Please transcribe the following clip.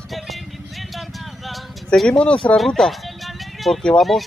Seguimos nuestra ruta porque vamos